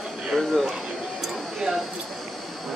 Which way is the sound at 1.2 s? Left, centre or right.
Centre.